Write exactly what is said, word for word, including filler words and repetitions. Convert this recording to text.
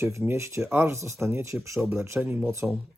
W mieście, aż zostaniecie przyobleczeni mocą.